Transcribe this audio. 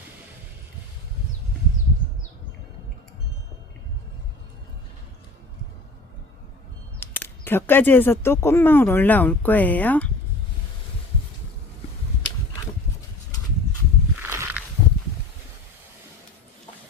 곁가지에서 또 꽃망울 올라올 거예요.